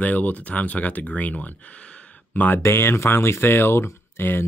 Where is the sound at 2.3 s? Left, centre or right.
Left.